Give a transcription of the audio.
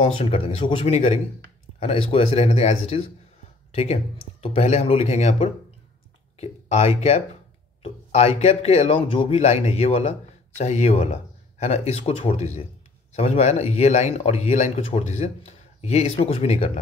Constant कर देंगे, इसको कुछ भी नहीं करेंगे, है ना, इसको ऐसे रहने देंगे as it is, ठीक है। तो पहले हम लोग लिखेंगे यहाँ पर कि आई कैप, तो आई कैप के अलोंग जो भी लाइन है, ये वाला चाहे ये वाला, है ना, इसको छोड़ दीजिए, समझ में आया ना, ये लाइन और ये लाइन को छोड़ दीजिए, ये इसमें कुछ भी नहीं करना।